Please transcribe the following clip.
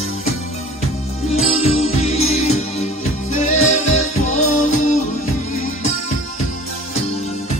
Ľudubi, tebe poludi.